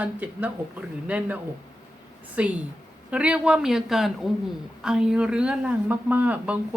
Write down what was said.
เจ็บหน้าอกหรือแน่นหน้าอก 4. เรียกว่ามีอาการโอ้โหไอเรื้อรังมากๆ บางคน